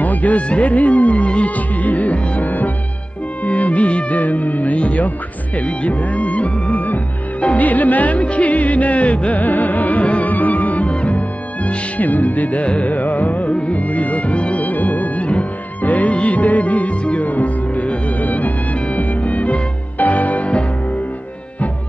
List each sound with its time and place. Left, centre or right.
0.0 s music: left
3.4 s speech: left
7.4 s music: left